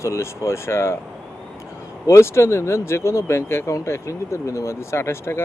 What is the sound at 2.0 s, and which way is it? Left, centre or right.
Speech, left.